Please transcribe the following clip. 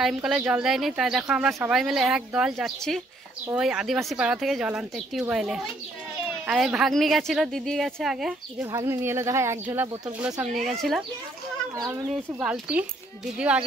Time কলে জল দেয়নি, তাই দেখো আমরা সবাই মিলে এক দল যাচ্ছি ওই আদিবাসী পাড়া থেকে জল আনতে টিউবওয়েলে। আর এই ভাগ্নি গেছিলো, দিদি গেছে আগে, যে ভাগ্নি নিয়ে এলো, দেখো এক ঝোলা বোতলগুলো সব নিয়ে গেছিলো। আর আমি নিয়েছি বালতি, দিদিও আগে।